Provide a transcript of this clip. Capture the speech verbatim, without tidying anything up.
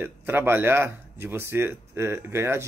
Trabalhar, de você é, ganhar dinheiro.